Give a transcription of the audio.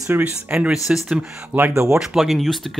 Services Android system like the watch plugin used to